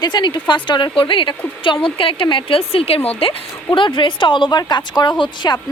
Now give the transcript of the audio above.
চান একটু first order করবেন। এটা খুব চমৎকার একটা ম্যাটেরিয়াল সিল্কের মধ্যে, পুরো ড্রেসটা অল ওভার কাজ করা হচ্ছে।